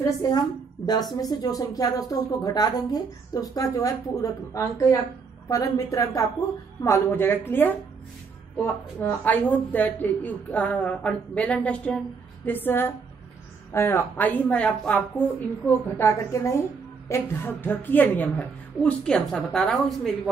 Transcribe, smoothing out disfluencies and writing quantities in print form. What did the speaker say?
तरह से हम 10 में से जो संख्या दोस्तों उसको घटा देंगे तो उसका जो है पूरक अंक या परम मित्र अंक आपको मालूम हो जाएगा। क्लियर? तो I hope that you well understand this. आइए मैं आपको इनको घटा करके नहीं, एक ढकीय नियम है उसके अनुसार बता रहा हूँ। इसमें भी।